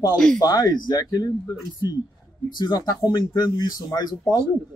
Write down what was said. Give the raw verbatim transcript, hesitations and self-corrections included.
Paulo faz é que ele, enfim, não precisa estar comentando isso, mas o Paulo.